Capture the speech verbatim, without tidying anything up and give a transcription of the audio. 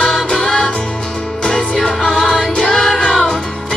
'Cause you're on your own.